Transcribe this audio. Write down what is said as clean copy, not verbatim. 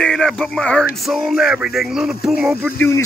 And I put my heart and soul in everything. Luna Puma Perdunia.